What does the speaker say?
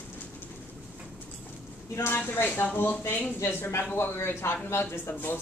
You don't have to write the whole thing, just remember what we were talking about, just the most.